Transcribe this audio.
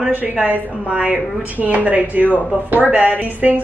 I'm gonna show you guys my routine that I do before bed. These things